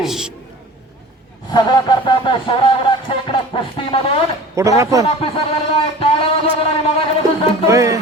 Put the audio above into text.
सगळं करता येतं. शिवराज राक्षे इकडे कुस्तीमधून फोटोग्राफर. ऑफिसर झालेला आहे. टाळ्या वाजवा जरा, मी मगाशीपासून सांगतोय. होय.